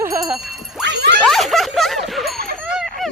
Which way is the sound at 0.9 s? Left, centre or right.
Right.